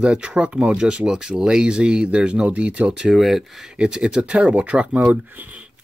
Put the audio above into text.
The truck mode just looks lazy. There's no detail to it. It's a terrible truck mode.